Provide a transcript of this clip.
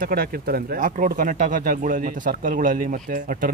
ಕಡೆ ಹಾಕಿರ್ತಾರೆ ಅಂದ್ರೆ ನಾಲ್ಕು ರೋಡ್ ಕನೆಕ್ಟ್ ಆಗೋ ಜಾಗಗಳಲ್ಲಿ ಮತ್ತೆ ಸರ್ಕಲ್ಗಳಲ್ಲಿ ಮತ್ತೆ.